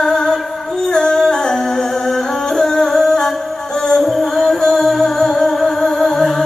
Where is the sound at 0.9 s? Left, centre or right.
Centre.